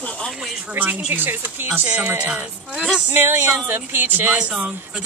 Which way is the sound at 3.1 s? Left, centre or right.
Right.